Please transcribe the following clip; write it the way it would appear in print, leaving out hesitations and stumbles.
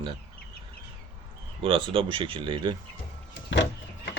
Burası da bu şekildeydi.